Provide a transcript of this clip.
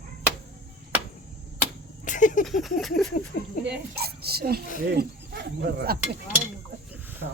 ஏய்.